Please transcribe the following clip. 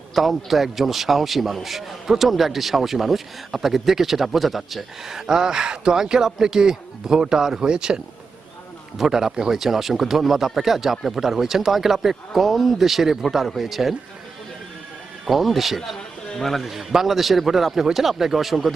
অত্যন্ত একজন সাহসী মানুষ, প্রচণ্ড একটি সাহসী মানুষ, আপনাকে দেখে সেটা বোঝা যাচ্ছে। তো আঙ্কেল, আপনি কি ভোটার হয়েছেন? ভোটার আপনি হয়েছেন, অসংখ্য ধন্যবাদ আপনাকে যে আপনি ভোটার হয়েছেন। তো আঙ্কেল, আপনি কোন দেশের ভোটার হয়েছেন? কোন দেশের? বাংলাদেশের ভোটার আপনি হয়েছেন, আপনাকে অসংখ্য।